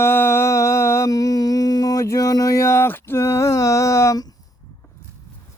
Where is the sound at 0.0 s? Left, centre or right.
Left.